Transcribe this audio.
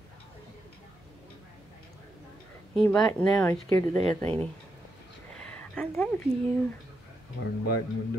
He ain't biting now. He's scared to death, ain't he? I love you. Learn biting when.